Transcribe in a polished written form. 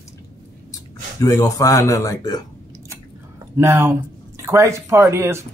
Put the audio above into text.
You ain't gonna find nothing like that. Now, the crazy part is,